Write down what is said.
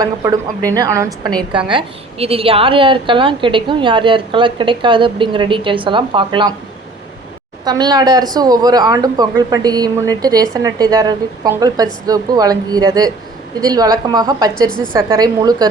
வழங்கப்படும் அப்படின்னு அனௌன்ஸ் பண்ணியிருக்காங்க. இதில் யார் யாருக்கெல்லாம் கிடைக்கும், யார் யாருக்கெல்லாம் கிடைக்காது அப்படிங்கிற டீட்டெயில்ஸ் எல்லாம் பார்க்கலாம். தமிழ்நாடு அரசு ஒவ்வொரு ஆண்டும் பொங்கல் பண்டிகையை முன்னிட்டு ரேஷன் அட்டைதாரர்களுக்கு பொங்கல் பரிசு தொகுப்பு வழங்குகிறது. இதில் வழக்கமாக பச்சரிசி, சர்க்கரை, முழு.